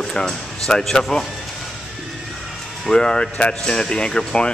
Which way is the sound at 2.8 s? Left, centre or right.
Centre.